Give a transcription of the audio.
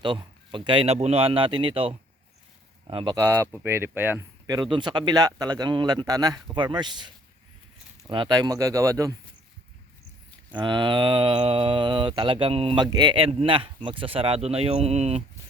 Ito, pagka inabunuhan natin ito, baka pwede pa yan. Pero dun sa kabila, talagang lanta na, farmers. Wala tayong magagawa dun. Talagang mag-e-end na, magsasarado na yung